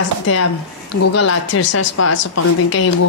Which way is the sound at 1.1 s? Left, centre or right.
Left.